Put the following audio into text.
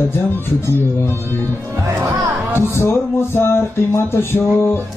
جم چھوتیو واؤ اریر۔ تو سور موسار قیمتو شو۔